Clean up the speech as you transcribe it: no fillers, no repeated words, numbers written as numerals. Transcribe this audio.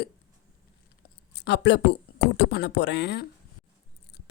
அப்பளப்பூ கூட்டு பண்ண போகிறேன்.